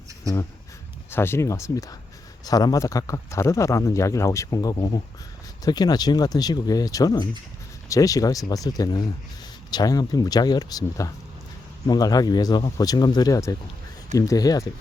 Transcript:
사실인 것 같습니다. 사람마다 각각 다르다라는 이야기를 하고 싶은 거고, 특히나 지금 같은 시국에 저는 제 시각에서 봤을 때는 자영업이 무지하게 어렵습니다. 뭔가를 하기 위해서 보증금 들여야 되고 임대해야 되고.